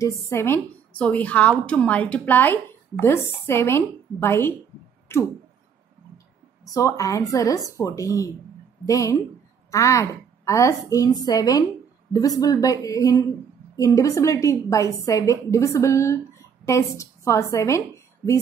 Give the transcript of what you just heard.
Is 7. So we have to multiply this 7 by 2. So answer is 14. Then add, as in 7 divisible by in divisibility by 7, divisible test for 7, we